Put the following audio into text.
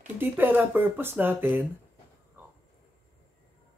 Hindi pera ang purpose natin. No.